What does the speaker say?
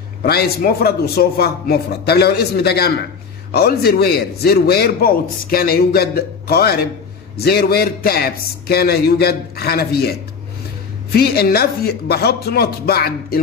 Rice مفرد وصوفا مفرد. طب لو الاسم ده جمع أقول there were، there were boats كان يوجد قوارب، there were taps كان يوجد حنفيات. في النفي بحط not بعد.